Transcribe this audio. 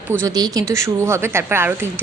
পুজো দিয়েই কিন্তু শুরু হবে, তারপর আরও তিনটে।